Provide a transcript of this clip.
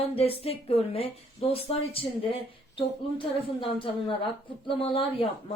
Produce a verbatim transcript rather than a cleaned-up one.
Destek görme, dostlar içinde toplum tarafından tanınarak kutlamalar yapma.